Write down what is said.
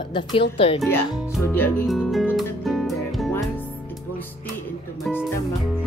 The filtered. Yeah. So they are going to put that in there. Once it will stay into my stomach.